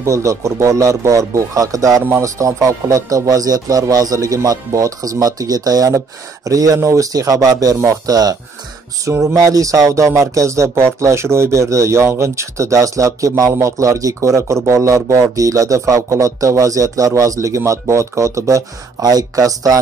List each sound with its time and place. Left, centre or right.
0.0 s speech: right